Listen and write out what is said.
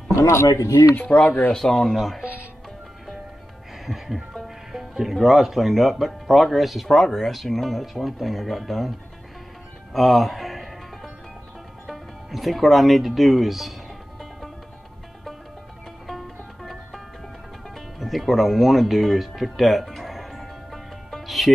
I'm not making huge progress on getting the garage cleaned up, but progress is progress, you know, that's one thing I got done. I think what I need to do is, I think what I want to do is put that